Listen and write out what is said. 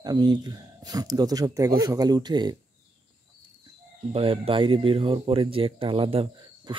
আমি গত সপ্তাহে একবার সকালে উঠে বাইরে বের হওয়ার পরে যে একটা আলাদা।